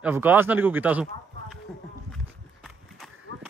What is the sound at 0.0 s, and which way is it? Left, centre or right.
Speech, centre.